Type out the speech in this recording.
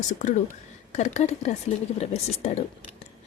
శుక్రుడు కర్కాటక రాశిలోనికి ప్రవేశిస్తాడు.